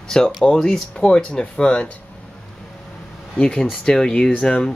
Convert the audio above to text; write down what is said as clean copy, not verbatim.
So all these ports in the front, you can still use them.